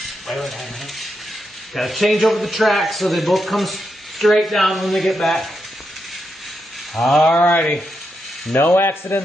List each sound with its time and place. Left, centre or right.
0.3 s speech: centre
7.0 s speech: centre
7.3 s rub: left
8.5 s speech: left